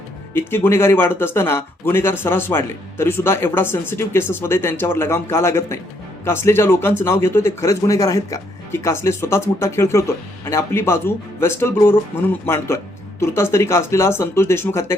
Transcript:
इतकी गुन्हेगारी वाढत असताना गुन्हेगार सर्रास वाढले तरी सुद्धा एवढा सेन्सिटिव्ह केसेसमध्ये त्यांच्यावर लगाम का लागत नाही? कासले ज्या लोकांचं नाव घेतोय ते खरेच गुन्हेगार आहेत का, की कासले स्वतःच मोठा खेळ खेळतोय आणि आपली बाजू वेस्टल ब्लोअर म्हणून मांडतोय? तुर्तास तरी कासलेला संतोष देशमुख हत्या.